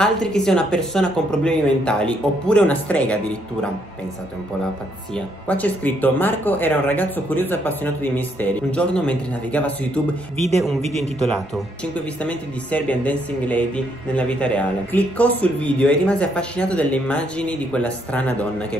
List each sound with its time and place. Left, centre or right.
0.0 s speech: centre
5.1 s speech: centre
10.8 s a man's voice: right
11.2 s speech: centre